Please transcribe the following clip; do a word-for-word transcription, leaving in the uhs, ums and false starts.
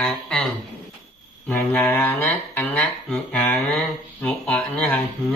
Bayarane kena digawe nukokne hadiah.